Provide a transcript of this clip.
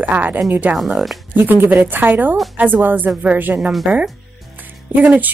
Add a new download. You can give it a title as well as a version number. You're going to